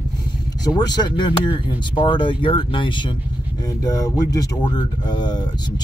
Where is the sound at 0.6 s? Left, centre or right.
Centre.